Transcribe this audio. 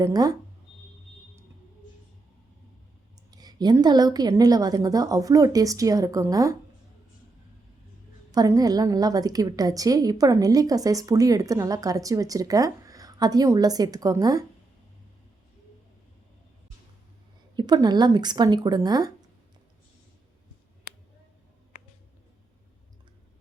எந்த அளவுக்கு எண்ணெயில் வதங்குதோ அவ்வளோ டேஸ்டியாக இருக்குங்க. பாருங்கள், எல்லாம் நல்லா வதக்கி விட்டாச்சு. இப்போ நான் நெல்லிக்காய் சைஸ் புளி எடுத்து நல்லா கரைச்சி வச்சுருக்கேன். அதையும் உள்ளே சேர்த்துக்கோங்க. இப்போ நல்லா மிக்ஸ் பண்ணி கொடுங்க.